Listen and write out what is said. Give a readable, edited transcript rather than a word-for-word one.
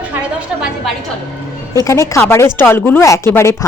10:30 বাজে, বাড়ি চলো। এখানে খাবারের স্টলগুলো একেবারে ফাঁকা।